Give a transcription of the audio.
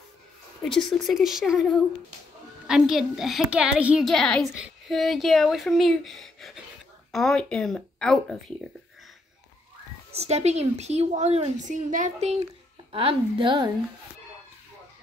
It just looks like a shadow. I'm getting the heck out of here, guys. Yeah, away from me. I am out of here. Stepping in pea water and seeing that thing, I'm done.